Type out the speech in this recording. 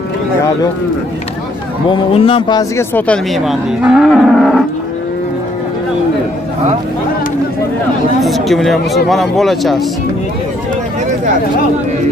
Gap yo'q. Bo'lma, undan pastiga sotolmayman deydi. 32 million bo'lsa, mana bolachasi.